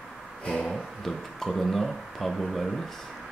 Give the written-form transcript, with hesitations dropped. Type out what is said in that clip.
For the corona parvovirus.